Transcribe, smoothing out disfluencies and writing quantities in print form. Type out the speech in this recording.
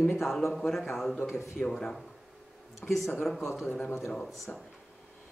Metallo ancora caldo che affiora, che è stato raccolto nella materozza.